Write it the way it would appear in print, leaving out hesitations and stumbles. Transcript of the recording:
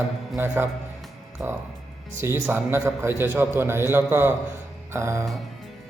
นะครับ ก็สีสันนะครับใครจะชอบตัวไหนแล้วก็